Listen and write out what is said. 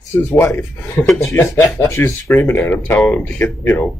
It's his wife. She's screaming at him, telling him to get, you know,